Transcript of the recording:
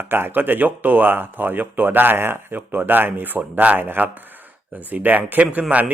อากาศก็จะยกตัวพอยกตัวได้ฮะยกตัวได้มีฝนได้นะครับ ส่วนสีแดงเข้มขึ้นมา